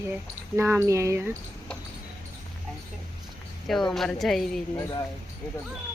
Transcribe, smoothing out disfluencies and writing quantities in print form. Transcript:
ના, અમે આવ્યા. જો અમારા જયવીરને.